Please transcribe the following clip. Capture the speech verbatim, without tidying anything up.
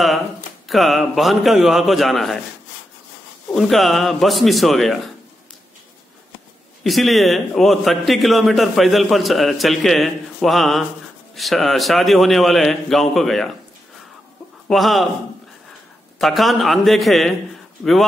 का बहन का विवाह को जाना है, उनका बस मिस हो गया, इसीलिए वो थर्टी किलोमीटर पैदल पर चल के वहाँ शादी होने वाले गांव को गया। वहाँ थकान अनदेखे विवाह।